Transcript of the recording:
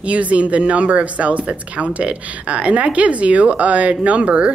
using the number of cells that's counted. And that gives you a number.